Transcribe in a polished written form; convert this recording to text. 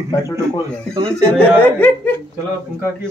चलो, पंखा की।